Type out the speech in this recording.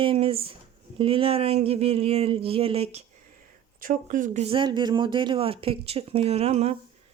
Yeleğimiz lila rengi bir yelek. Çok güzel bir modeli var. Pek çıkmıyor ama.